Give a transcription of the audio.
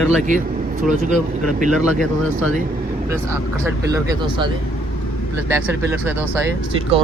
పిల్లర్లకి చూడొచ్చు, ఇక్కడ పిల్లర్లకి అయితే వస్తుంది. ప్లస్ అక్కడ సైడ్ పిల్లర్కి అయితే వస్తుంది. Plus back side pillars అయితే వస్తాయి. Seat cover.